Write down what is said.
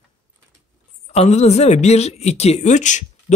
Anladınız değil mi? 1, 2, 3,